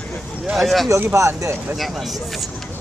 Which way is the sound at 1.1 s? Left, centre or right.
Right.